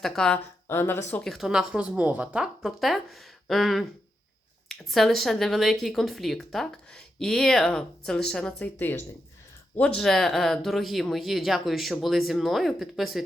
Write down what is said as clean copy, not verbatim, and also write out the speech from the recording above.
Така на високих тонах розмова, так? Проте це лише невеликий конфлікт, так? І це лише на цей тиждень. Отже, дорогі мої, дякую, що були зі мною. Підписуйтесь.